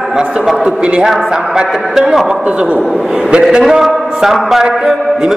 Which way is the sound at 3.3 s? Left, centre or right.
Centre.